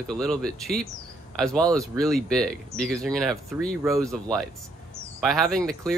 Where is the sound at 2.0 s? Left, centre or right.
Centre.